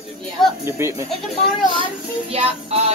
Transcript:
Yeah. You beat me. Is it Mario Odyssey? Yeah.